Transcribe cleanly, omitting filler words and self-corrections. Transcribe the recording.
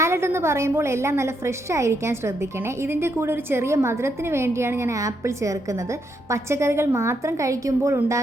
Salad എന്ന് പറയുമ്പോൾ എല്ലാം നല്ല ഫ്രഷ് ആയിരിക്കാൻ ശ്രദ്ധിക്കണേ. ഇതിന്റെ കൂടെ ഒരു ചെറിയ മധുരത്തിന് വേണ്ടിയാണ് ഞാൻ ആപ്പിൾ ചേർക്കുന്നത്. പച്ചക്കറികൾ മാത്രം കഴിക്കുമ്പോൾ